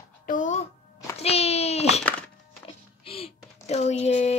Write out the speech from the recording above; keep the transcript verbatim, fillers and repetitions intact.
To three. तो ये।